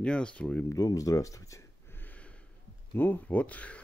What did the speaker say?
Дня, строим дом, здравствуйте. Ну вот.